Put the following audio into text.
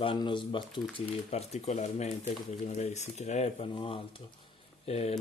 Vanno sbattuti particolarmente, anche perché magari si crepano o altro.